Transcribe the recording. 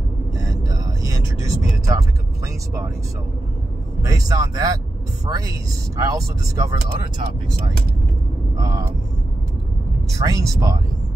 And he introduced me to the topic of plane spotting. So based on that phrase, I also discovered other topics like train spotting.